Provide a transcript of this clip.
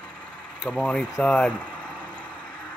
Come on inside.